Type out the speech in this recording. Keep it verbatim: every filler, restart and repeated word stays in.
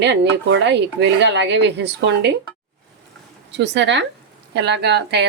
అన్నీ కూడా ఈక్వల్గా అలాగే వేసేసుకోండి. చూసారా ఎలాగా తయారు.